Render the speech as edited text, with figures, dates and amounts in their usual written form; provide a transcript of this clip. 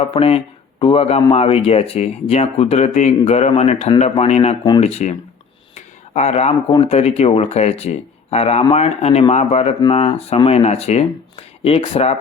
આપણે ટુવા ગામમાં આવી ગયા છીએ, જ્યાં કુદરતી ગરમ અને ઠંડા પાણીના કુંડ છે. આ રામકુંડ તરીકે ઓળખાય છે. આ રામાયણ અને મહાભારતના સમયના છે. એક શ્રાપ.